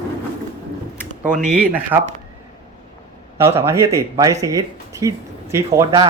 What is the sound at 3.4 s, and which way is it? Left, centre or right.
Speech, centre.